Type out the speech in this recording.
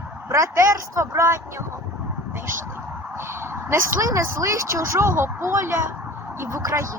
Братерства братнього знайшли. Несли, несли з чужого поля і в Україну.